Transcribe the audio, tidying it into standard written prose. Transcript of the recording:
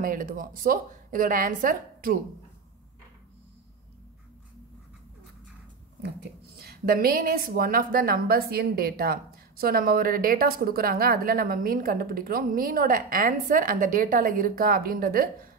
எழுதுவோம். ஸோ இதோட answer true. Okay, the mean is one of the numbers in data. So நம்ம ஒரு datas கொடுக்குறாங்க, அதில் நம்ம மீன் கண்டுபிடிக்கிறோம். மீனோட ஆன்சர் அந்த டேட்டாவில் இருக்கா அப்படின்றது.